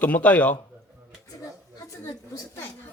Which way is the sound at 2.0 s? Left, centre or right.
Left.